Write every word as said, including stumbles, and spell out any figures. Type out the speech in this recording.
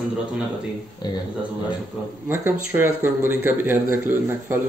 Indulatú negatív Igen. hozzászólásokkal. Nekem saját körömből inkább érdeklődnek felől.